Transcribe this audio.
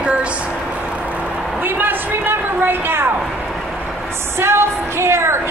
We must remember right now, self-care.